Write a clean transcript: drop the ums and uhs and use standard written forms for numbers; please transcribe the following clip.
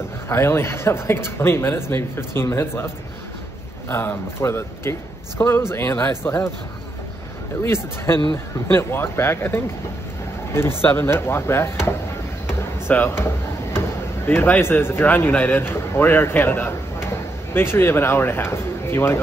I only have like 20 minutes, maybe 15 minutes left before the gates close, and I still have at least a 10-minute walk back, I think. Maybe 7-minute walk back. So the advice is, if you're on United or Air Canada, make sure you have an hour and a half. If you want to go.